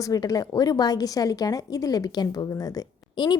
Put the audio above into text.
വീട്ടിലെ ഒരു ഭാഗ്യശാലിക്കാണ് ഇത് ലഭിക്കാൻ പോകുന്നത്. ഇനി.